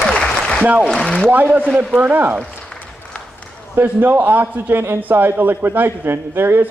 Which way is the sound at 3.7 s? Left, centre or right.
Right.